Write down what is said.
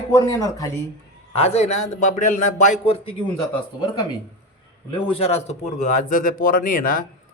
वर येणार खाली. आज आहे ना बाबड्याला ना बाईकवरती घेऊन जात असतो बरं का मी. लय हुशार असतो पोरग. आज जर त्या पोराने आहे ना.